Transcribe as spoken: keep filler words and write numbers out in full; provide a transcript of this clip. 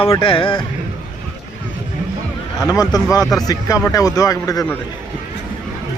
ಸಿಕ್ಕಾಪಟ್ಟೆ ಹನುಮಂತನ ಬರೋ ಥರ ಸಿಕ್ಕಾಪಟ್ಟೆ ಉದ್ದವಾಗಿಬಿಟ್ಟಿದೆ ನೋಡಿ.